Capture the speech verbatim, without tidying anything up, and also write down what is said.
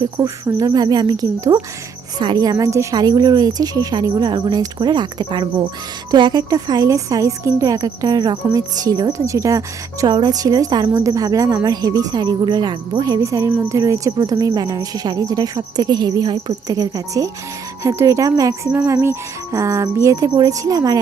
খুব সুন্দরভাবে আমি কিন্তু শাড়ি, আমার যে শাড়িগুলো রয়েছে সেই শাড়িগুলো অর্গানাইজড করে রাখতে পারবো। তো এক একটা ফাইলের সাইজ কিন্তু এক একটা রকমের ছিল। তো যেটা চওড়া ছিল তার মধ্যে ভাবলাম আমার হেভি শাড়িগুলো রাখবো। হেভি শাড়ির মধ্যে রয়েছে প্রথমেই বেনারসি শাড়ি, যেটা সব থেকে হেভি হয় প্রত্যেকের কাছে। হ্যাঁ, তো এটা ম্যাক্সিমাম আমি বিয়েতে পরেছিলাম আর।